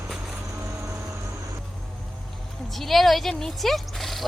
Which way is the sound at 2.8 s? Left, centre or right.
Centre.